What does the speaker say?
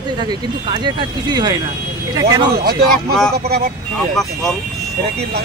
থাকে, কিন্তু কাজের কাজ কিছুই হয় না, এটা কেন হচ্ছে? আমরা।